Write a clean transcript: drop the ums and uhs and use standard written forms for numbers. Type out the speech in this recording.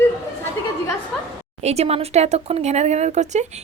সাথীকে জিজ্ঞাসা কর। এই যে মানুষটা এতক্ষণ ঘ্যানার ঘ্যানার করছে,